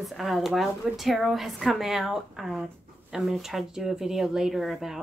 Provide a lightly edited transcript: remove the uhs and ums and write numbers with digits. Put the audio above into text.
The Wildwood Tarot has come out. I'm going to try to do a video later about